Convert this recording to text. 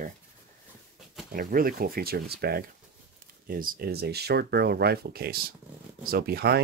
And a really cool feature of this bag is it is a short barrel rifle case. So behind